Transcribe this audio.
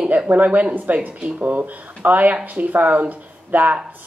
When I went and spoke to people, I actually found that